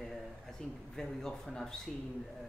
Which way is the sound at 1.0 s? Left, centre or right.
Centre.